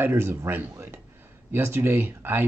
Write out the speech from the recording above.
Riders of Wrenwood. Yesterday, I